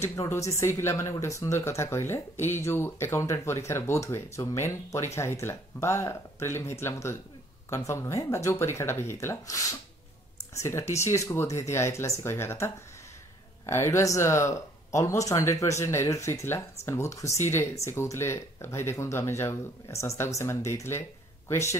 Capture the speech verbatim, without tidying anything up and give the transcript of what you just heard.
Note ହେଉଛି ସେଇ ପିଲାମାନେ ଗୋଟେ ସୁନ୍ଦର କଥା କହିଲେ ଏଇ ଯୋଉ ଆକାଉଣ୍ଟାଣ୍ଟ ପରୀକ୍ଷାର ବୋଧ ହୁଏ ଯୋଉ ମେନ୍ ପରୀକ୍ଷା ହେଇଥିଲା ବା ପ୍ରିଲିମ୍ ହେଇଥିଲା ମୁଁ ତ କନଫର୍ମ ନୁହେଁ ବା ଯୋଉ ପରୀକ୍ଷାଟା ବି ହେଇଥିଲା ସେଇଟା ଟିସିଏସ୍ କୁ ବୋଧ ଦିଆ ହେଇଥିଲା ସେ କହିବା କଥା It was almost hundred percent error free ଥିଲା ସେମାନେ ବହୁତ ଖୁସିରେ ସେ କହୁଥିଲେ ଭାଇ ଦେଖନ୍ତୁ ଆମେ ଯାଉ ସଂସ୍ଥାକୁ ସେମାନେ ଦେଇଥିଲେ କ୍ୱେଶ୍ଚନ।